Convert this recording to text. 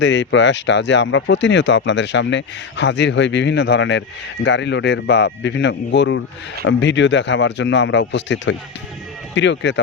এই প্রয়াসটা যে আমরা প্রতিনিয়ত আপনাদের সামনে হাজির হই বিভিন্ন ধরনের গাড়ি লোডের বা বিভিন্ন গরুর ভিডিও দেখাবার জন্য আমরা উপস্থিত হই। প্রিয় ক্রেতা।